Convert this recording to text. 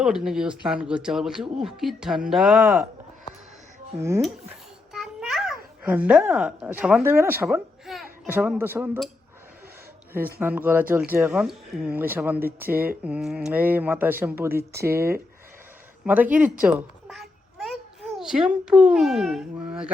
ওটি নাকি ও স্নান করছে, আবার বলছে উহ কি ঠান্ডা। ঠান্ডা। সাবান দেবে না? সাবান, সাবান তো, সাবান তো। এই স্নান করা চলছে এখন। এই সাবান দিচ্ছে, এই মাথায় শ্যাম্পু দিচ্ছে। মাথায় কি দিচ্ছ? শ্যাম্পু।